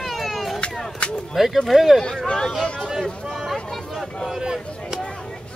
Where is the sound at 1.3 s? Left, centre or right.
Centre.